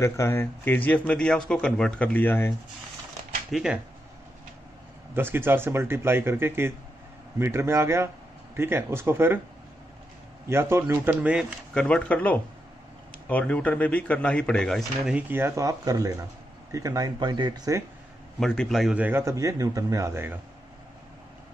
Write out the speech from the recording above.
रखा है, केजीएफ में दिया उसको कन्वर्ट कर लिया है, ठीक है। 10 की 4 से मल्टीप्लाई करके के मीटर में आ गया, ठीक है। उसको फिर या तो न्यूटन में कन्वर्ट कर लो, और न्यूटन में भी करना ही पड़ेगा, इसने नहीं किया है तो आप कर लेना, ठीक है। 9.8 से मल्टीप्लाई हो जाएगा तब ये न्यूटन में आ जाएगा।